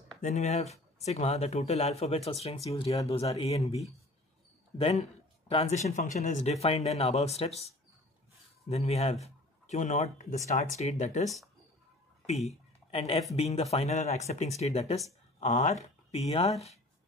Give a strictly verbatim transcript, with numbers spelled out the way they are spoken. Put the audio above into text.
Then we have sigma, the total alphabets or strings used here, those are A and B. Then transition function is defined in above steps. Then we have Q naught, the start state, that is P, and F being the final or accepting state, that is R, P R.